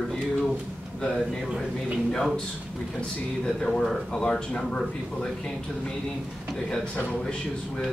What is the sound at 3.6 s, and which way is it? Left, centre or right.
Speech, centre.